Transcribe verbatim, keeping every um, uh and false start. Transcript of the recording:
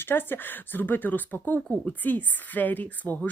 Щастя зробити розпаковку у цій сфері свого.